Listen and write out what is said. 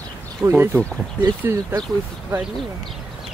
Ой, я сегодня такое сотворила.